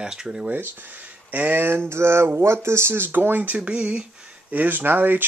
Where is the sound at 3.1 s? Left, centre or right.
Right.